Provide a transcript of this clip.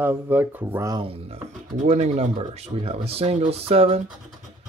A crown. Winning numbers. We have a single 7.